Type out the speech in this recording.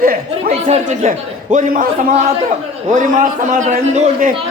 പൈസ അടച്ചിട്ടില്ല. ഒരു മാസം മാത്രം, ഒരു മാസം മാത്രം. എന്തുകൊണ്ട്?